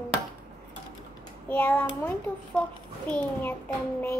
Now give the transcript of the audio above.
E ela é muito fofinha também.